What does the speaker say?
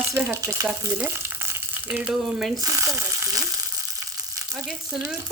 ಸಾಸಿವೆ ಹಾಕಬೇಕಾದ್ಮೇಲೆ 2 ಮೆಣಸಿನ್ಕಾಯಿ ಹಾಕ್ತೀನಿ. ಹಾಗೆ ಸ್ವಲ್ಪ.